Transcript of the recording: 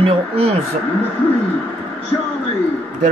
Numéro 11.